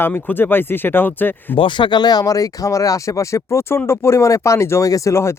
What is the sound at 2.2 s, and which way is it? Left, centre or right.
Speech, left.